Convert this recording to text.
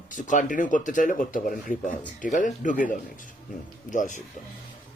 Continue করতে চাইলে করতে পারেন, কৃপা হবে। ঠিক আছে, ঢুকিয়ে দাও নেক্সট। জয় শিবধাম।